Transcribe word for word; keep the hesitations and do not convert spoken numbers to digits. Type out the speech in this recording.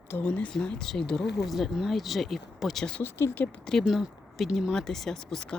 То вони знають вже й дорогу, знають вже і по часу, скільки потрібно підніматися, спускатися.